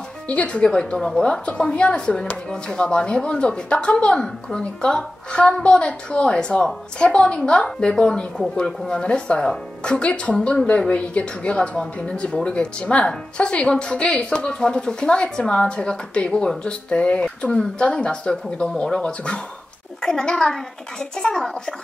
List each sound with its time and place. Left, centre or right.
0.3 s a child's voice: left